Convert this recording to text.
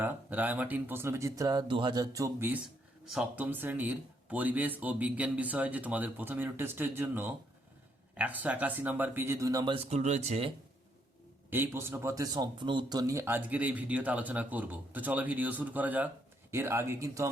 রায়মার্টিন প্রশ্নবিচিত্রা 2024 সপ্তম শ্রেণীর পরিবেশ ও বিজ্ঞান বিষয়ে যে তোমাদের প্রথম ইউনিট টেস্টের জন্য 181 নম্বর পেজে 2 নম্বর স্কুল রয়েছে, এই প্রশ্নপত্রের সম্পূর্ণ উত্তর নিয়ে আজকের এই ভিডিওতে আলোচনা করব। তো চলো ভিডিও শুরু করা যাক। এর আগে কিন্তু